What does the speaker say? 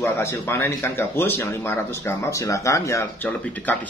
Jual hasil panen ikan gabus yang 500 gram up silahkan ya, jauh lebih dekat di